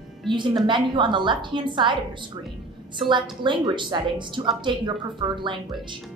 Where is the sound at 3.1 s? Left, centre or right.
Centre.